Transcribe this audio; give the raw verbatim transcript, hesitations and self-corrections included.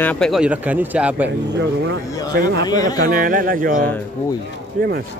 Apik kok ya regane jak apik. Iya, ngono. Sing apik regane elek lah ya. Nah, kuwi. Piye, Mas?